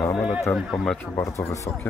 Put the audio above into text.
Ale tempo meczu bardzo wysokie.